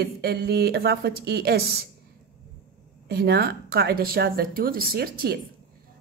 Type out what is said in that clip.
اللي إضافة es، هنا قاعدة شاذة، tooth يصير teeth.